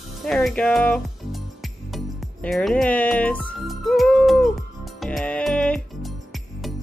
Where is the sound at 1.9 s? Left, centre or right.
Centre.